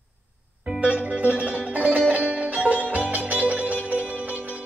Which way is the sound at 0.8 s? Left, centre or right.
Right.